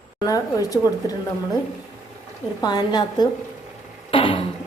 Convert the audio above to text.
എണ്ണ ഒഴിച്ച് കൊടുത്തിട്ടുണ്ട്. നമ്മൾ ഒരു പാനിനകത്ത്.